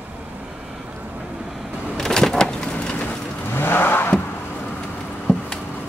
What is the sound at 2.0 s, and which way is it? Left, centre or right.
Vehicle, centre.